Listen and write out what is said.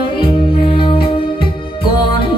Còn.